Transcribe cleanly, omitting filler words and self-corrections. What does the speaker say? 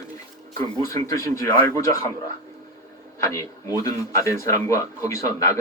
그 무슨 뜻인지 알고자 하노라. 하니 모든 아덴 사람과 거기서 나그.